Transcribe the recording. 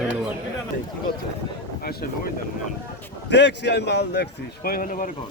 ধন্যবাদ। দেখছি আমি মাল দেখছি, সই হলে।